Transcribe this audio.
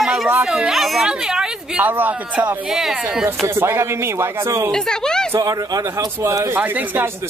I rock it. I rock it. I rock it tough. Yeah. Why you gotta be mean? Why you gotta be mean? Is that what? So are the housewives? All right, thanks, guys.